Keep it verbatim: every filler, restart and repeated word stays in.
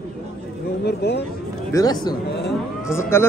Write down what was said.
Nomer bor. Berasizmi? Qiziqqanlar.